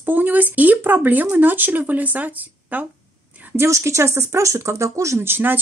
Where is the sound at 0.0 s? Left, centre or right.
Right.